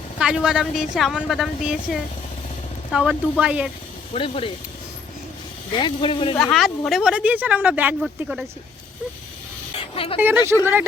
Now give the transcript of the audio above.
কাজু বাদাম দিয়েছে, আমন বাদাম দিয়েছে, তাও আবার দুবাইয়ের। ভরে ভরে ব্যাগ ভরে ভরে। হাত ভরে ভরে দিয়েছে আর আমরা ব্যাগ ভর্তি করেছি। এখানে সুন্দর একটা।